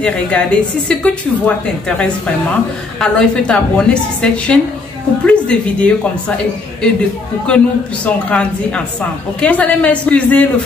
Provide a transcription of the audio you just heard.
Et regarder si ce que tu vois t'intéresse vraiment, alors il faut t'abonner sur cette chaîne pour plus de vidéos comme ça et pour que nous puissions grandir ensemble. Ok? Vous allez m'excuser, le